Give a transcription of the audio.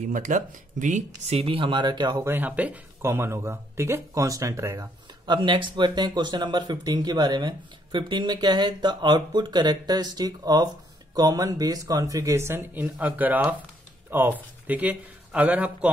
मतलब VCB हमारा क्या होगा यहाँ पे कॉमन होगा, ठीक है, कांस्टेंट रहेगा। अब नेक्स्ट बढ़ते हैं क्वेश्चन नंबर 15 के बारे में। 15 में क्या है, the output characteristic of common base configuration in a graph of. देखिए अगर आप